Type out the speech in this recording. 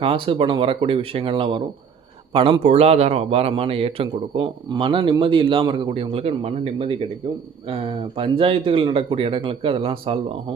காசு பணம் வரக்கூடிய விஷயங்கள்லாம் வரும். பணம் பொருளாதாரம் அபாரமான ஏற்றம் கொடுக்கும். மன நிம்மதி இல்லாமல் இருக்கக்கூடியவங்களுக்கு மன நிம்மதி கிடைக்கும். பஞ்சாயத்துகள் நடக்கக்கூடிய இடங்களுக்கு அதெல்லாம் சால்வ் ஆகும்.